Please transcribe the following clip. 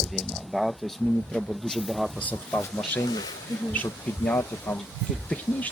війна. Да? Тобто мені треба дуже багато софта в машині, щоб підняти там. Тут технічно.